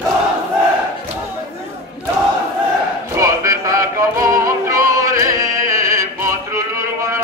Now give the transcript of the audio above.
Sodir ta kavon trore, motrulur.